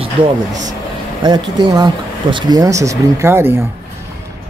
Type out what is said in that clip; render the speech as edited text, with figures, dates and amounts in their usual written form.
Dólares. Aí aqui tem lá para as crianças brincarem, ó.